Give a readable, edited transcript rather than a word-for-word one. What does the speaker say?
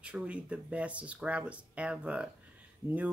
Truly the best subscribers ever. New